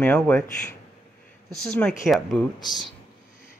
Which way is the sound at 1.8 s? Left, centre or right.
Centre.